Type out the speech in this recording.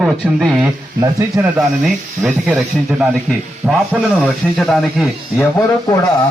వచ్చింది నశించిన దానిని వెతికి రక్షించడానికి, పాపులను రక్షించడానికి. ఎవరు కూడా.